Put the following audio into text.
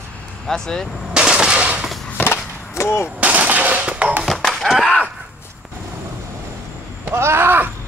That's it. Whoa. Ah! Ah!